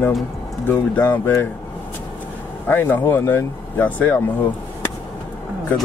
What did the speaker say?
On me, doing me down bad. I ain't no hoe or nothing. Y'all say I'm a hoe. Cause